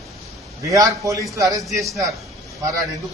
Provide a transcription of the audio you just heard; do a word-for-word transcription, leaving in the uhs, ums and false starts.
బీహార్ పోలీసులు అరెస్ట్ చేసినారు. మరి ఆడు ఎందుకు?